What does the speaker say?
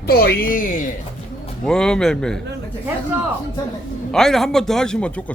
또 이. 뭐매매. 됐어. 아니, 한 번 더 하시면 좋겠.